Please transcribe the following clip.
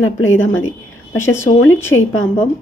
Apply ചെയ്താൽ മതി. പക്ഷേ സോളിഡ് ഷേപ്പ് ആകുമ്പം